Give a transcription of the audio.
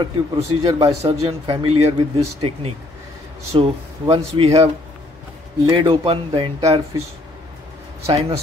Procedure by surgeon familiar with this technique. So once we have laid open the entire sinus.